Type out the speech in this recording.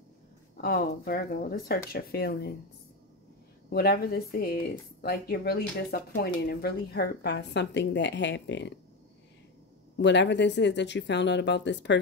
Oh, Virgo, this hurts your feelings. Whatever this is, like you're really disappointed and really hurt by something that happened. Whatever this is that you found out about this person.